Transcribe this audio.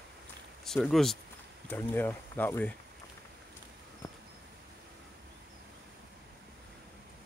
So it goes down there, that way.